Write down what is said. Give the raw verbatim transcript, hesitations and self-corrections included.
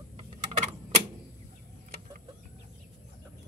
(no speech)